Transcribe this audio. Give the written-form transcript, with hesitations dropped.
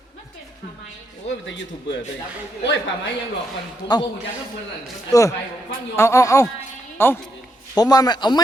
มันเป็นผ้าไหม โอ้ยเป็นแต่ยูทูบเบอร์ตัวนี้โอ้ยผ้าไหมยังหลอกมันผม เอ้า บ่ฮู้จักกับเพิ่นนั่น เออ ไปผมฟังอยู่ เอาผมว่ามันเอา